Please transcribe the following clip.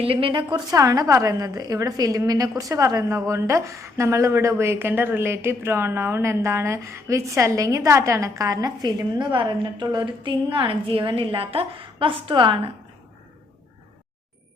ഫിലിമിനെ കുറിച്ചാണ് പറയുന്നത്. ഇവിടെ ഫിലിമിനെ കുറിച്ച് പറയുന്നത് കൊണ്ട് നമ്മളിവിടെ ഉപയോഗിക്കേണ്ട റിലേറ്റീവ് പ്രോണൗൺ എന്താണ്? വിച്ച് അല്ലെങ്കിൽ ദാറ്റാണ്. കാരണം ഫിലിം എന്ന് പറഞ്ഞിട്ടുള്ള ഒരു തിങ്ങാണ്, ജീവനില്ലാത്ത വസ്തുവാണ്.